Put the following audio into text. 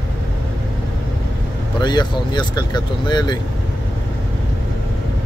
Проехал несколько туннелей.